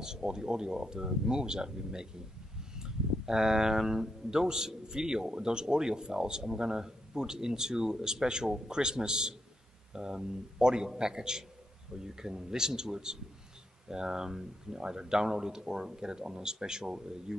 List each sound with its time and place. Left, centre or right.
0.0 s speech: centre